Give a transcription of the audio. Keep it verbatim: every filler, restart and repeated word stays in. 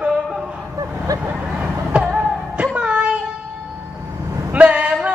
ทำไม แม่